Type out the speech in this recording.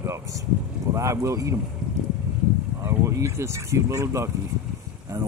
Ducks, but I will eat them. I will eat this cute little ducky and